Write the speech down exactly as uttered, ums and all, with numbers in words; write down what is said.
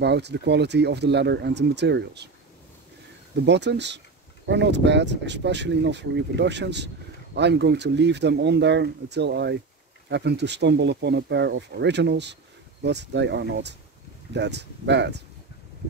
About the quality of the leather and the materials. The buttons are not bad, especially not for reproductions. I'm going to leave them on there until I happen to stumble upon a pair of originals, but they are not that bad.